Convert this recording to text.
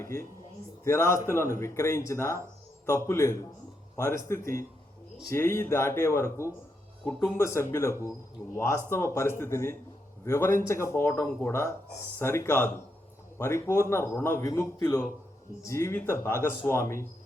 స్థిరాస్తులను విక్రయించినా తప్పులేదు. పరిస్థితి చేయి దాటే వరకు కుటుంబ సభ్యులకు వాస్తవ పరిస్థితిని వివరించకపోవటం కూడా సరికాదు. పరిపూర్ణ రుణ విముక్తిలో జీవిత భాగస్వామి.